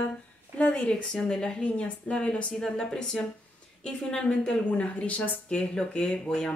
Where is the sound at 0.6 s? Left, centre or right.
Left.